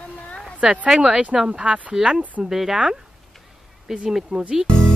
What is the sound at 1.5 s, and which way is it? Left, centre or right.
Speech, right.